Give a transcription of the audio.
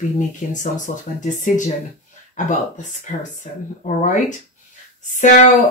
Be making some sort of a decision about this person. All right. So